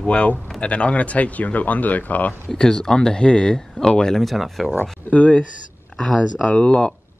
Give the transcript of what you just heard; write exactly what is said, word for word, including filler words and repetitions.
Well. And then I'm gonna take you and go under the car, because under here, oh wait, let me turn that filter off. This has a lot